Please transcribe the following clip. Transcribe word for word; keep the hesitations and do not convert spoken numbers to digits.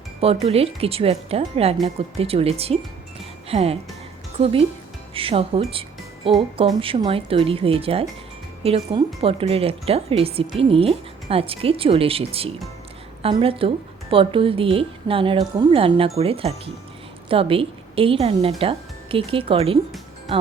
পটলের কিছু একটা রান্না করতে চলেছি। হ্যাঁ, খুবই সহজ ও কম সময় তৈরি হয়ে যায় এরকম পটলের একটা রেসিপি নিয়ে আজকে চলে এসেছি। আমরা তো পটল দিয়ে নানা রকম রান্না করে থাকি, তবে এই রান্নাটা কে কে করেন?